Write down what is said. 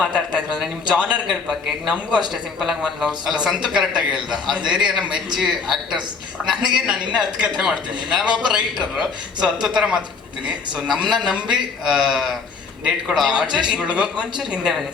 ಮಾತಾಡ್ತಾ ಇದ್ರು ಅಂದ್ರೆ ನಿಮ್ ಜಾನರ್ಗಳ ಬಗ್ಗೆ. ನಮಗೂ ಅಷ್ಟೇ, ಸಿಂಪಲ್ ಆಗಿ ಒಂದ್ ಲವ್. ಅಲ್ಲ, ಸಂತು ಕರೆಕ್ಟಾಗಿ ಹೇಳ್ದ. ಆ ಧೈರ್ಯನ ಮೆಚ್ಚಿ ಆಕ್ಟರ್ಸ್ ನನಗೆ, ನಾನು ಇನ್ನೂ 10 ಕತೆ ಮಾಡ್ತೀನಿ. ನಾನೊಬ್ಬ ರೈಟರ್, ಸೊ 10 ಥರ ಮಾತಾಡ್ತೀನಿ. ಸೊ ನಮ್ಮನ್ನ ನಂಬಿ ಡೇಟ್ ಕೊಡೋ ಆರ್ಟಿಸ್ಟ್ಗಳಿಗೂ ಒಂಚೂರು ಹಿಂದೆ ಬನ್ನಿ.